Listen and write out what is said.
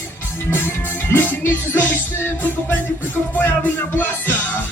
Jeśli nic nie zrobisz z tym, to to będzie tylko twoja wina własna.